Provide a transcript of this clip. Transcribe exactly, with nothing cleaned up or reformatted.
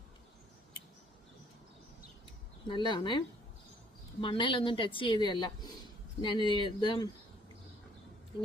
നല്ലതാണേ. മണ്ണയിലൊന്നും touch ചെയ്തതല്ല ഞാൻ ഇത്.